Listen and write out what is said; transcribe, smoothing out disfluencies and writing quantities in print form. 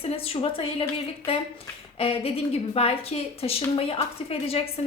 Şubat ayıyla birlikte. Dediğim gibi belki taşınmayı aktif edeceksiniz.